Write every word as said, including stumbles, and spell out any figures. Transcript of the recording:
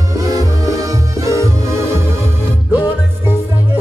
No, no es que extrañe.